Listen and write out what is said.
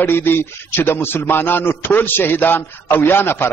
کړی دی چې د مسلمانانو ټول شهیدان 70 نفره.